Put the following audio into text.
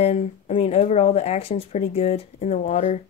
And I mean, overall the action's pretty good in the water.